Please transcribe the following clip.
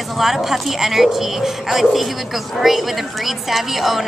Has a lot of puppy energy. I would say he would go great with a breed savvy owner.